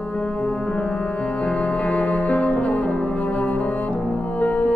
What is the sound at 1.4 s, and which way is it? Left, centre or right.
Music, left.